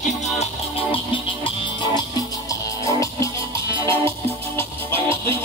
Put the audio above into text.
Bailando.